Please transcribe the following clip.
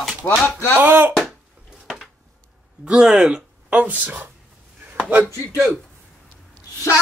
Fuck up. Oh! Gran, I'm sorry. What you do?